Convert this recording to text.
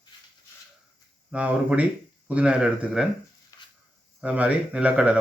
நான் ஒரு படி புதினா இலை எடுத்துக்கிறேன். அது மாதிரி நிலக்கடலை.